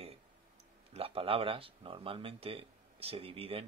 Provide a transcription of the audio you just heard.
Las palabras normalmente se dividen.